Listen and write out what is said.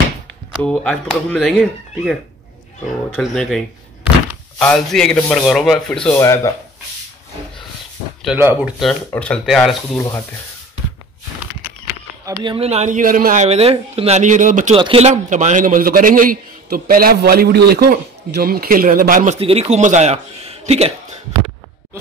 तो आज पक्का घूमने जाएंगे, ठीक है। तो चलते हैं कहीं। आलसी एक नंबर करो, मैं फिर से आया था। चलो अब उठते हैं और चलते हैं, आलस को दूर भगाते हैं। अभी हमने नानी के घर में आए हुए थे, तो नानी के घर में बच्चों के साथ खेला, जब आए हैं तो मजे तो करेंगे ही। तो पहले आप वाली वीडियो देखो जो हम खेल रहे थे, बाहर मस्ती करी, खूब मजा आया, ठीक है।